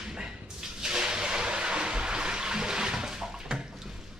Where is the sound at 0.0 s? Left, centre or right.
Centre.